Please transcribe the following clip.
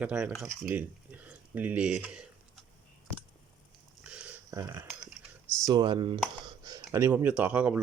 ก็ได้นะครับรีเลย์ ส่วน อันนี้ผมจะต่อเข้ากับ